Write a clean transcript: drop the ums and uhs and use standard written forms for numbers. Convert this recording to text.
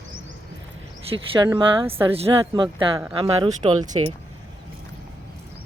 શિક્ષણમાં સર્જનાત્મકતા, આ મારું સ્ટોલ છે.